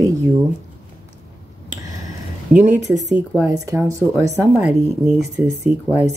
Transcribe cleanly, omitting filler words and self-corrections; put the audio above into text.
You need to seek wise counsel, or somebody needs to seek wise